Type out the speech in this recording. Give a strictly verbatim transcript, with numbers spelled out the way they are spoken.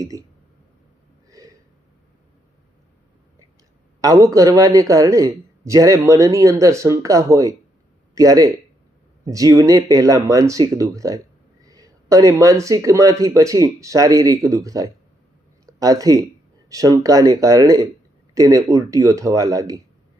દીધી. આવું કરવાને કારણે જ્યારે મનની અંદર શંકા હોય ત્યારે જીવને પહેલાં માનસિક દુઃખ થાય અને માનસિકમાંથી પછી શારીરિક દુઃખ થાય. આથી શંકાને કારણે તેને ઉલટીઓ થવા લાગી.